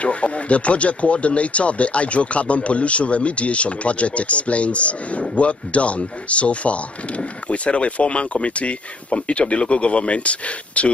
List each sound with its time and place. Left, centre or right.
0.0 s speech: left